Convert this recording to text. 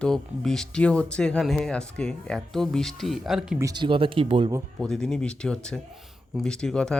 তো বৃষ্টিও হচ্ছে এখানে আজকে, এত বৃষ্টি, আর কি বৃষ্টির কথা কি বলবো, প্রতিদিনই বৃষ্টি হচ্ছে। বৃষ্টির কথা।